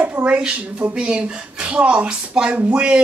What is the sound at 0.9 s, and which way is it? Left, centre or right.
Speech, right.